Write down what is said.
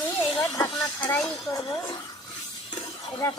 এইবার ঢাকনা ছাড়াই করবো। এটা।